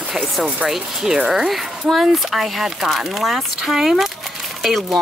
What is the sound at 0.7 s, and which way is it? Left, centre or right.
A woman's voice, centre.